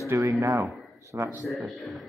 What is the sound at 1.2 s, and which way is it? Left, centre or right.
Speech, right.